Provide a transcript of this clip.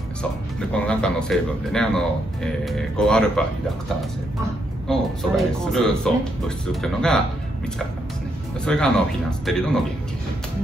そう。でこの中の成分でね、5アルファリダクターゼを阻害する、そう、物質っていうのが見つかったんですね。それがフィナステリドの原型。